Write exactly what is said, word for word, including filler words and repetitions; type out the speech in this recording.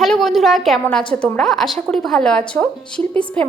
Hello বন্ধুরা, কেমন আছো তোমরা? আশা করি ভালো আছো। শিল্পীস।